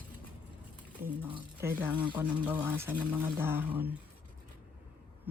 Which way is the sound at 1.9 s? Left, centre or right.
Centre.